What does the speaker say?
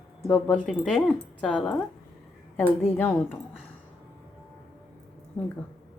బొబ్బలు తింటే చాలా హెల్తీగా ఉంటాం. ఇంకా.